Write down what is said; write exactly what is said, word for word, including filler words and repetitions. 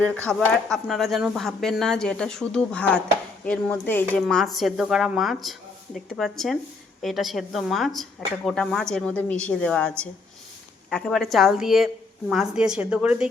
খাবার আপনারা যেন ভাববেন না যে এটা শুধু ভাত, এর মধ্যে এই যে মাছ, সেদ্ধ করা মাছ দেখতে পাচ্ছেন, এটা সেদ্ধ মাছ, একটা গোটা মাছ এর মধ্যে মিশিয়ে দেওয়া আছে। একেবারে চাল দিয়ে মাছ দিয়ে সেদ্ধ করে দিই।